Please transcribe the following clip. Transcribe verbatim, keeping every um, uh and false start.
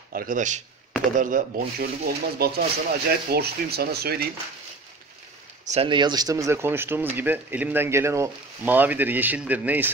Arkadaş bu kadar da bonkörlük olmaz. Batuhan, sana acayip borçluyum, sana söyleyeyim. Seninle yazıştığımız ve konuştuğumuz gibi elimden gelen o mavidir, yeşildir neyse.